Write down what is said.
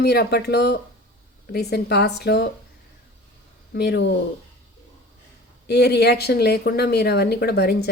మీరు అప్పట్లో రీసెంట్ పాస్ట్లో మీరు ఏ రియాక్షన్ లేకుండా మీరు అవన్నీ కూడా భరించారు.